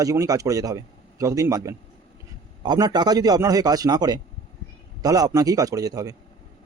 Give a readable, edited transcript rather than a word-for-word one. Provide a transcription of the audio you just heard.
জীবনই কাজ করে যেতে হবে যতদিন বাঁচবেন। আপনার টাকা যদি আপনার হয়ে কাজ না করে, তাহলে আপনাকেই কাজ করে যেতে হবে।